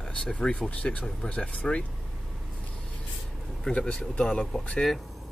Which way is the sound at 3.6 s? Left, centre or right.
Centre.